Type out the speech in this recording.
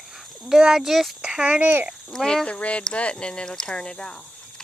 Do I just turn it round? Hit the red button and it'll turn it off.